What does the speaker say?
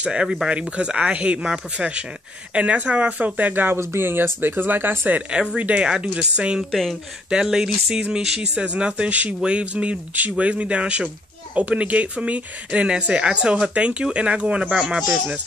To everybody because I hate my profession. And that's how I felt that guy was being yesterday. Because like I said, every day I do the same thing. That lady sees me, she says nothing. She waves me down. She'll open the gate for me. And then that's it. I tell her thank you and I go on about my business.